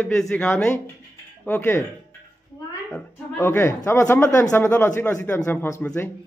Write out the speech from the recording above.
बेसी खाने। Okay. Okay, सम्म, सम्म तेम्सम त लसी, लसी तेम्सम फर्स्टमा चाहिँ।